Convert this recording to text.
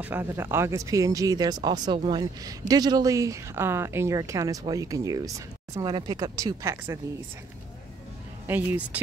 Out of the August P&G, there's also one digitally in your account as well you can use. So I'm going to pick up 2 packs of these and use 2.